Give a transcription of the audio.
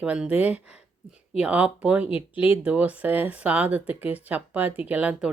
வந்து ஆப்பம், இட்லி, தோசை, சாதத்துக்கு, சப்பாத்திக்கெல்லாம்.